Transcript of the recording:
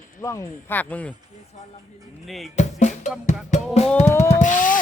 ร่องภาคมึงนี่ นี่คือเสียงทำการ โอ้